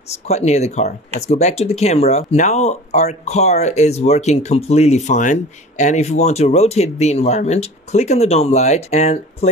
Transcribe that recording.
It's quite near the car. Let's go back to the camera. Now our car is working completely fine. And if you want to rotate the environment, click on the dome light and